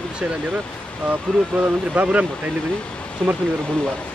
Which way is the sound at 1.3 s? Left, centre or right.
Left.